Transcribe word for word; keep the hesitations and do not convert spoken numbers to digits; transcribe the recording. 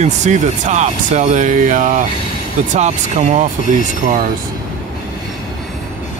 You can see the tops, how they, uh, the tops come off of these cars.